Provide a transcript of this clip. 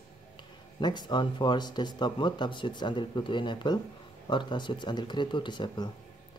Next, on force desktop mode, tap switch until blue to enable or tap switch until gray to disable.